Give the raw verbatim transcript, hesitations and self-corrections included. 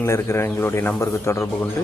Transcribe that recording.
இருக்கிற எங்களுடைய நம்பருக்கு தொடர்பு கொண்டு.